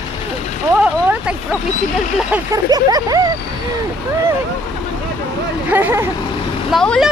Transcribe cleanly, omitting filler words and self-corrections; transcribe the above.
Oo, tag professional vlogger. Maulo.